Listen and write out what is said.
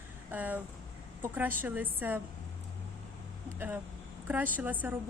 Покращилася робота.